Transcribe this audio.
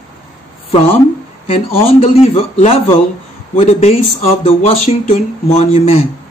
From and on the level with the base of the Washington Monument.